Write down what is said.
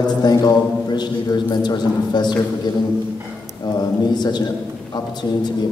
Like to thank all Bridge leaders, mentors, and professors for giving me such an opportunity to be a